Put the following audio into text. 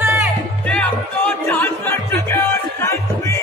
कि अपनो जान रख सके और।